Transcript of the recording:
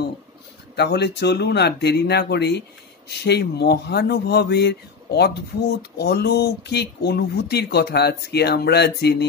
তাহলে চলুন আর দেরি না করে সেই মহানুভবের অদ্ভুত অলৌকিক অনুভূতির কথা আজকে আমরা জেনে।